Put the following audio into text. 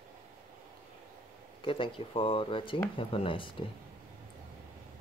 Okay, thank you for watching. Have a nice day.